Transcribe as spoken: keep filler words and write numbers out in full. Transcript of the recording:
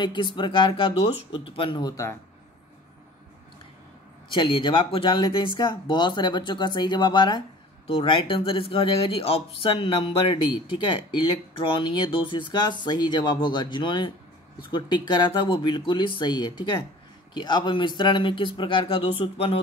किस प्रकार का दोष उत्पन्न होता है? चलिए जवाब को जान लेते हैं इसका। बहुत सारे बच्चों का सही जवाब आ रहा है, तो राइट आंसर इसका हो जाएगा जी option number D, ठीक है, इलेक्ट्रॉनीय दोष इसका सही जवाब होगा। जिन्होंने इसको टिक करा था वो बिल्कुल ही सही है, ठीक है, कि अपमिश्रण में किस प्रकार का दोष उत्पन्न होता।